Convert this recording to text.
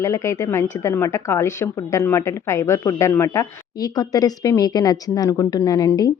పిల్లలకైతే మంచిదనమాట. Calcium food అనమాట, అంటే ఫైబర్ ఫుడ్ అనమాట. ఈ కొత్త రెసిపీ మీకే నచ్చింది అనుకుంటున్నానండి.